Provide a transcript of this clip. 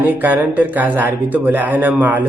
কারেন্টের কাজ আরবিতে বলে আয়না।